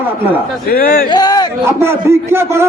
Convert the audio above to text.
আপনারা ভিক্ষা করার।